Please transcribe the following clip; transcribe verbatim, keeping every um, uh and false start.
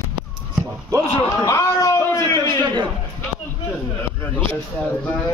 Dobrze! Dobrze, Ter Stegen!